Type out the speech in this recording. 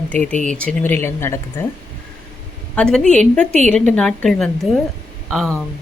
தேதி ஜனவரிலேருந்து நடக்குது. அது வந்து 82 நாட்கள் வந்து.